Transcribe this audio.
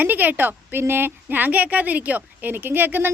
Anti കേട്ടോ? പിന്നെ ഞാൻ കേൾക്കാതിരിക്കോ? എനിക്കും കേൾക്കുന്നുണ്ട്.